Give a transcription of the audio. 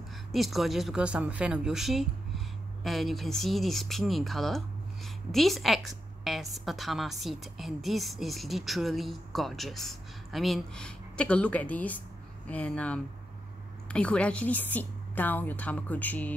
This is gorgeous because I'm a fan of Yoshi, and you can see this pink in color. This acts as a Tamaseat, and this is literally gorgeous. I mean, take a look at this, and you could actually sit down your Tamagotchi.